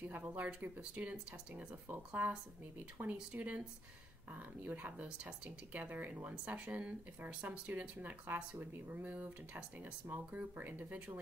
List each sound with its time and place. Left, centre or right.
0.0 s speech: right
5.0 s speech: centre
5.7 s speech: right
7.7 s speech: right